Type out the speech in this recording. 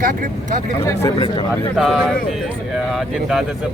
Separate करा. आता मी अजितदादाचं.